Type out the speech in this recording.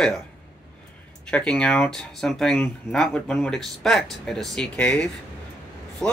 Checking out something not what one would expect at a sea cave.